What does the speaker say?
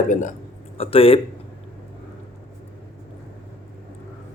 যাবে না। অতএব।